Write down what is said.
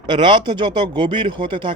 রাত যত গভীর হতে থাকে।